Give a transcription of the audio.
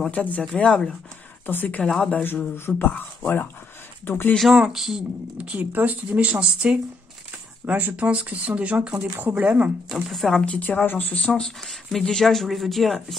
Commentaires désagréables. Dans ces cas-là, bah, je pars. Voilà. Donc, les gens qui postent des méchancetés, bah, je pense que ce sont des gens qui ont des problèmes. On peut faire un petit tirage en ce sens. Mais déjà, je voulais vous dire,